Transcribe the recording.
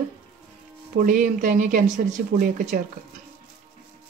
പുളിയും തേങ്ങയ്ക്കനുസരിച്ച് പുളിയൊക്കെ ചേർക്കുക.